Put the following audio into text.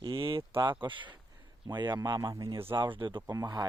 І також моя мама мені завжди допомагає.